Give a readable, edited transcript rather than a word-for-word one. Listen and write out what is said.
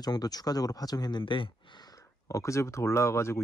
정도 추가적으로 파종했는데 엊그제부터 올라와가지고.